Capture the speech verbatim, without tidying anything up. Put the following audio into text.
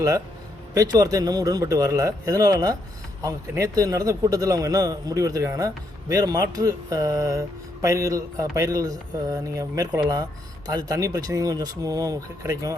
பேச்சுவார்த்தை இன்னமும் உடன்பட்டு வரல. எதனாலனா அவங்க நேற்று நடந்த கூட்டத்தில் அவங்க என்ன முடிவு எடுத்திருக்காங்கன்னா, வேறு மாற்று பயிர்கள் பயிர்கள் நீங்கள் மேற்கொள்ளலாம், அது தண்ணி பிரச்சனையும் கொஞ்சம் சுமூகமாக கிடைக்கும்.